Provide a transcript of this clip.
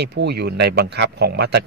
ผู้อยู่ในบังคับของมาตร